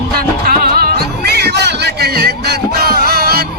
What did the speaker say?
అన్ని వాళ్ళకి ఏందంతా.